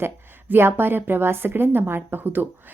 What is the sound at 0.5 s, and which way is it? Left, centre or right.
Speech, right.